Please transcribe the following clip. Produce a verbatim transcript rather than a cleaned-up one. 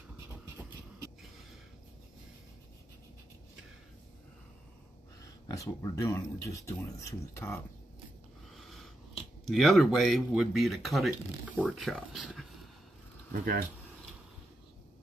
That's what we're doing. We're just doing it through the top. The other way would be to cut it in pork chops. Okay.